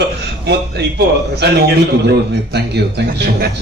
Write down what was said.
இப்போ சார், நீங்க உங்களுக்கு bro, thank you, thank you so much.